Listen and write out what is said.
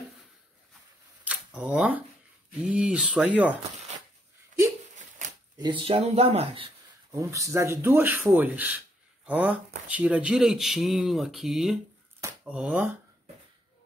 Ó, isso aí, ó. Ih, esse já não dá mais. Vamos precisar de duas folhas. Ó, tira direitinho aqui. Ó.